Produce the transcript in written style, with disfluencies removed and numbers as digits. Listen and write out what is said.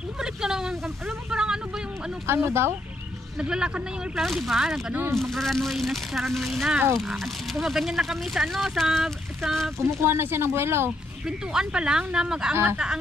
Bumalik na naman kami. Alam mo parang ano ba yung ano ko? Ano daw? Naglalakad na yung aeroplano, di ba? Nag, ano, magra-runway na sa runway na. Oh. Ah, gumaganyan na kami sa ano, sa Kumukuha na siya ng buwelo. Pintuan pa lang na mag-aangat.